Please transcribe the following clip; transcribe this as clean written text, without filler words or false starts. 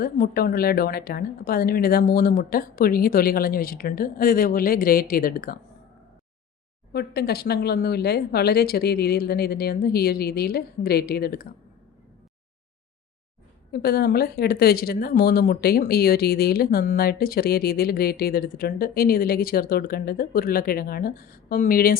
മുട്ട കൊണ്ടുള്ള ഡോണറ്റാണ്. അപ്പോൾ അതിന് വേണ്ടി ഇതാ 3 മുട്ട പുഴുങ്ങി തൊലി കളഞ്ഞ് വെച്ചിട്ടുണ്ട്. അത് ഇതേപോലെ ഗ്രേറ്റ് ചെയ്തെടുക്കാം. ഒട്ടും കഷ്ണങ്ങളൊന്നുമില്ല, വളരെ ചെറിയ രീതിയിൽ തന്നെ ഇതിനെ ഒന്ന് ഈ ഒരു രീതിയിൽ ഗ്രേറ്റ് ചെയ്തെടുക്കാം. ഇപ്പോൾ ഇത് നമ്മൾ എടുത്ത് വെച്ചിരുന്ന 3 മുട്ടയും ഈ ഒരു രീതിയിൽ നന്നായിട്ട് ചെറിയ രീതിയിൽ ഗ്രേറ്റ് ചെയ്തെടുത്തിട്ടുണ്ട്. ഇനി ഇതിലേക്ക് ചേർത്ത് കൊടുക്കേണ്ടത് ഉരുളക്കിഴങ്ങാണ്. അപ്പം മീഡിയം